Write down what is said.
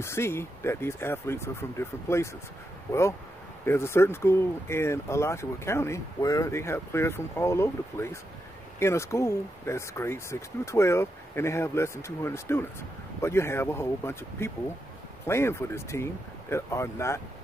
See that these athletes are from different places. Well, there's a certain school in Alachua County where they have players from all over the place in a school that's grade 6 through 12, and they have less than 200 students. But you have a whole bunch of people playing for this team that are not